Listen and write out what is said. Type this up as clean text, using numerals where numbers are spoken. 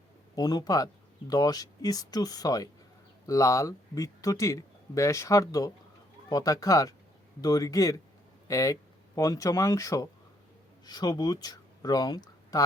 অনুপাত 10:6। লাল বৃত্তটির ব্যাসার্ধ পতাকার দৈর্ঘ্যের 1/5। সবুজ রং।